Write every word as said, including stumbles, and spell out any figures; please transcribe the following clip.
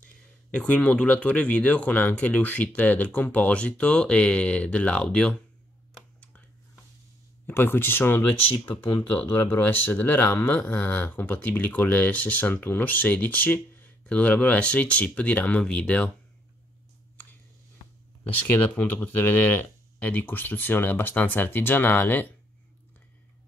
E qui il modulatore video con anche le uscite del composito e dell'audio. E poi qui ci sono due chip, appunto dovrebbero essere delle RAM eh, compatibili con le sessantuno sedici, che dovrebbero essere i chip di RAM video. La scheda, appunto, potete vedere, è di costruzione abbastanza artigianale.